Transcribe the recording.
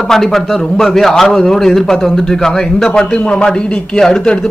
பாண்டி படத்தை ரொம்பவே ஆர்வத்தோடு எதிர்பார்த்து வந்துட்டு இருக்காங்க. இந்த படத்தின் மூலமா டிடிக்கு அடுத்தடுத்து.